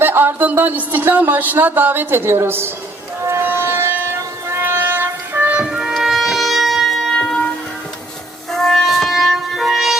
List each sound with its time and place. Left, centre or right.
0.0 s speech: right
3.2 s music: right
5.6 s music: centre
7.2 s music: centre
8.5 s music: centre